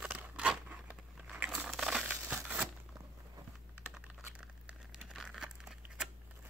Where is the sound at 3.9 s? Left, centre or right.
Centre.